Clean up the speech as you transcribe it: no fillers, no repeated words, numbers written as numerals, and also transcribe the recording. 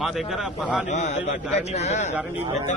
మా దగ్గర పహాని ఉంటుంది, ధరణి ఉంటుంది, ధరణిలో.